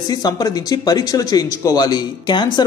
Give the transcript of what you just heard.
సంప్రదించి పరీక్షలు చేయించుకోవాలి. క్యాన్సర్.